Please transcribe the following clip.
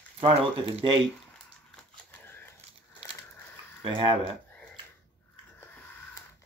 Trying to look at the date. They have it.